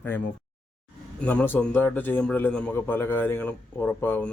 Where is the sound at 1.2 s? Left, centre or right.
Centre.